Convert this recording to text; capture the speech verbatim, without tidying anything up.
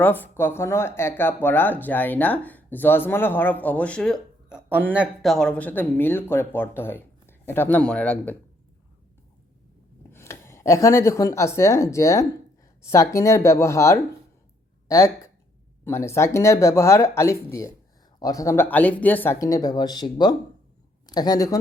হরফ কখনো একা পড়া যায় না। জজমালা হরফ অবশ্যই অন্য একটা হরফের সাথে মিল করে পড়তে হয়, এটা আপনার মনে রাখবেন। এখানে দেখুন আছে যে সাকিনের ব্যবহার এক, মানে সাকিনের ব্যবহার আলিফ দিয়ে, অর্থাৎ আমরা আলিফ দিয়ে সাকিনের ব্যবহার শিখব। এখানে দেখুন।